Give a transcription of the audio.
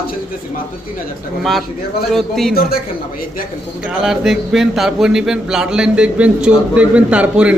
দিতেছি মাত্র 3000 টাকা। মাত্র তিন। কবুতর দেখেন না ভাই, এই দেখেন কবুতর। কালার দেখবেন, তারপরে নেবেন, ব্লাড লাইন দেখবেন, চোখ দেখবেন, তারপরে।